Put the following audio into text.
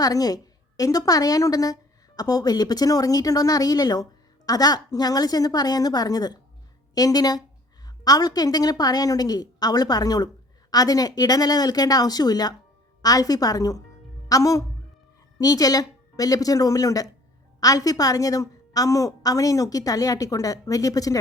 പറഞ്ഞേ എന്തോ പറയാനുണ്ടെന്ന്. അപ്പോൾ വല്യപ്പച്ചൻ ഉറങ്ങിയിട്ടുണ്ടോയെന്ന് അറിയില്ലല്ലോ, അതാ ഞങ്ങൾ ചെന്ന് പറയാമെന്ന് പറഞ്ഞത്. എന്തിന്? അവൾക്ക് എന്തെങ്കിലും പറയാനുണ്ടെങ്കിൽ അവൾ പറഞ്ഞോളും, അതിന് ഇടനില നിൽക്കേണ്ട ആവശ്യമില്ല, ആൽഫി പറഞ്ഞു. അമ്മു നീ ചെല്ല്, വല്യപ്പച്ചൻ റൂമിലുണ്ട്. ആൽഫി പറഞ്ഞതും അമ്മു അവനെ നോക്കി തലയാട്ടിക്കൊണ്ട് വല്യപ്പച്ചന്റെ